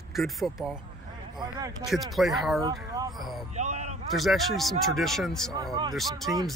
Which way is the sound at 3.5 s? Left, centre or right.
Right.